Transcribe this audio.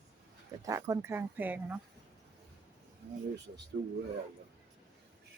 กระทะค่อนข้างแพงเนาะ Ja, det är så stora jävla.